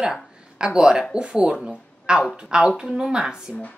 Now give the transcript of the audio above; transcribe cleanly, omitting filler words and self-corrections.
Agora, o forno alto, alto no máximo.